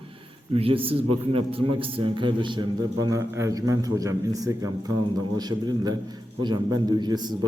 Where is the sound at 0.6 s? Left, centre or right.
Right.